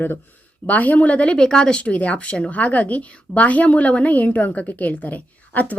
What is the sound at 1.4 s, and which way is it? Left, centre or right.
Speech, centre.